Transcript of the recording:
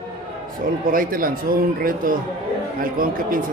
Sol, por ahí te lanzó un reto, Halcón, ¿qué piensas?